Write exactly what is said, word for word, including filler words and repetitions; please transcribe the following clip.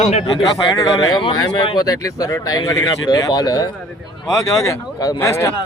Five hundred. మాయమైపోతే ఎట్లా ఇస్తారు time అడిగినప్పుడు ball? Okay okay. కాదు, మాయమై-